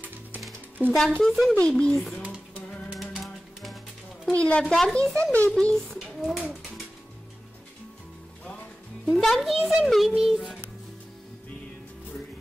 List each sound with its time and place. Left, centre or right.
0.8 s speech: right
1.2 s a child's voice: centre
1.5 s speech: centre
2.9 s music: centre
4.3 s speech: centre
5.1 s a child's voice: left
5.9 s a sound: centre
9.0 s a child's voice: centre
9.4 s a child's voice: centre